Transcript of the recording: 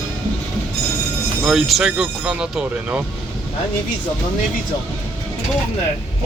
No i czego kurwa na tory, no? A nie widzą, no nie widzą. Główne.